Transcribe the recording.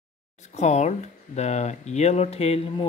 It's called the yellowtail.